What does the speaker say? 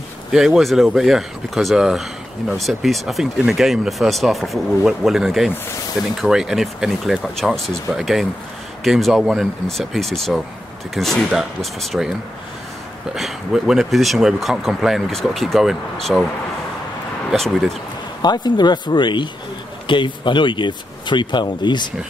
Yeah, it was a little bit, yeah, because, you know, set piece, I think in the game, in the first half, I thought we were well in the game. They didn't create any clear-cut chances, but again, games are won in set pieces, so to concede that was frustrating. But we're in a position where we can't complain, we just got to keep going. So that's what we did. I think the referee gave, I know he gave 3 penalties. Yeah.